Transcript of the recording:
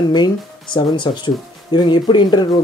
Main, 7 substitute. இவங்க எப்படி internet.